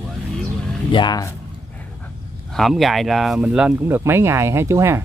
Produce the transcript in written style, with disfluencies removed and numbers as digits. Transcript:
Dạ. Hổm gài là mình lên cũng được mấy ngày ha chú ha.